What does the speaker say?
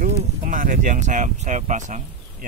Itu kemarin yang saya pasang.